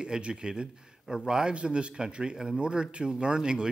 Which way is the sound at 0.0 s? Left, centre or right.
Right.